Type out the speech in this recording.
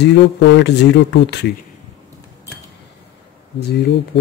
0.023, 0.